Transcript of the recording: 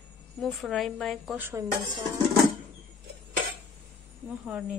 Mufurai bai kosoi mungsa. Mo horni.